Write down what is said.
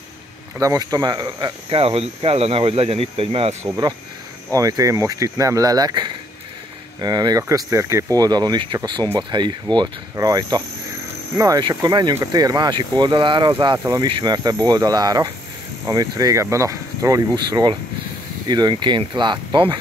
De most kellene, hogy legyen itt egy mellszobra, amit én most itt nem lelek. Még a köztérkép oldalon is csak a szombathelyi volt rajta. Na és akkor menjünk a tér másik oldalára, az általam ismertebb oldalára, amit régebben a trollibuszról időnként láttam.